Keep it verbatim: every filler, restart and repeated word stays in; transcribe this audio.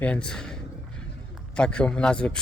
Więc taką nazwę.